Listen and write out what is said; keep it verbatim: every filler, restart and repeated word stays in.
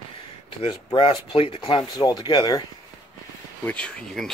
to this brass plate that clamps it all together, which you can